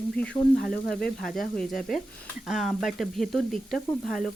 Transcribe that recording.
ভীষণ ভালোভাবে ভাজা হয়ে যাবে, বাট ভেতর দিকটা খুব ভালো।